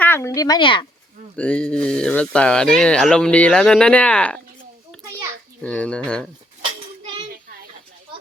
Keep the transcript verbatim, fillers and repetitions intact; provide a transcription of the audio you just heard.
ข้างหนึ่งดีไหมเนี่ย นี่มาต่อนี่อารมณ์ดีแล้วนะนะเนี่ย เออนะฮะ